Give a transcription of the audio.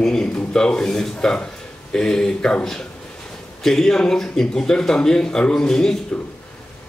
Imputado en esta causa. Queríamos imputar también a los ministros.